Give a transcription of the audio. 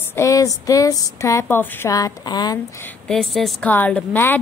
Is this type of shirt and this is called Mad.